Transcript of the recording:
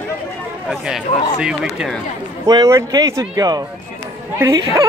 Okay, let's see if we can. Wait, where'd Kason go? Where'd he go?